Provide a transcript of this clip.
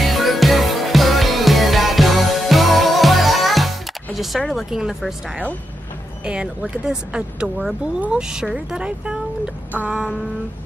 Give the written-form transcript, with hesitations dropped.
I just started looking in the first aisle and look at this adorable shirt that I found.